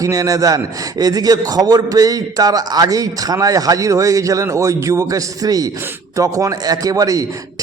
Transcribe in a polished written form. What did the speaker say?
কিনে এনে দেন। এদিকে খবর পেয়েই তার আগেই থানায় হাজির হয়ে গেছিলেন ওই যুবকের স্ত্রী। তখন একেবারেই।